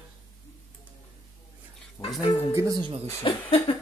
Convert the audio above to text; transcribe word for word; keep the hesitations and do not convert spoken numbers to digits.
Wo ist denn eigentlich, warum geht das nicht mal richtig?